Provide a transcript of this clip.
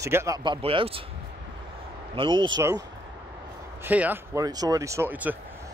To get that bad boy out. And I also, here, where it's already started to